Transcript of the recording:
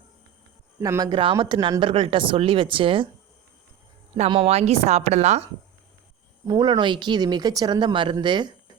நம்ம கிராமத்து நண்பர்கள்ட்ட சொல்லி வச்சு நம்ம வாங்கி சாப்பிடலாம். மூல நோய்க்கு இது மிகச்சிறந்த மருந்து.